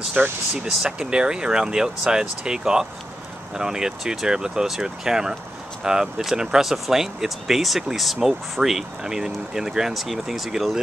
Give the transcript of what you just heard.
Start to see the secondary around the outsides take off. I don't want to get too terribly close here with the camera. It's an impressive flame. It's basically smoke-free. I mean, in the grand scheme of things, you get a little